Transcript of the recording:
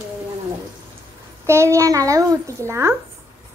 தேவையான அளவு ஊற்றிக்கலாம்.